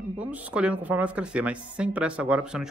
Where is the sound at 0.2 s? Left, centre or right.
Centre.